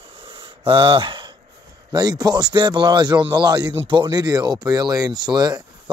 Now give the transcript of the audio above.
Now you can put a stabiliser on the light, you can put an idiot up here laying slate.